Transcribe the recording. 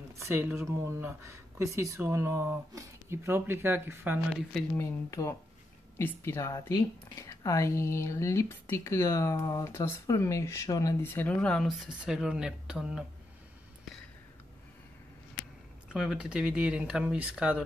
Sailor Moon. Questi sono i Proplica che fanno riferimento, ispirati ai lipstick transformation di Sailor Uranus e Sailor Neptune. Come potete vedere, entrambe le scatole.